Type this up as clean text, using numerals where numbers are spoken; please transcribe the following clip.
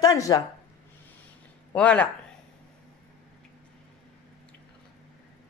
طنجة. Voilà.